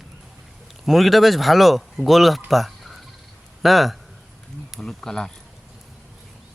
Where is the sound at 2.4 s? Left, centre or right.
Centre.